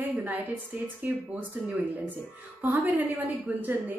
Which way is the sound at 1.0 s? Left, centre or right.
Right.